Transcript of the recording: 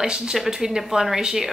Relationship between Dimple and Rishi.